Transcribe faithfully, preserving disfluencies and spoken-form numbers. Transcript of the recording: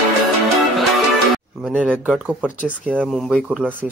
मैंने leg guard को purchase किया है मुंबई कुर्ला से।